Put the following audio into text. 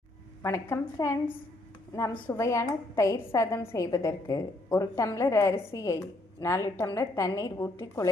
வணக்கம் ஃப்ரெண்ட்ஸ், நாம் சுவையான தயிர் சாதம் செய்வதற்கு ஒரு டம்ளர் அரிசியை 4 டம்ளர் தண்ணீர் ஊற்றி.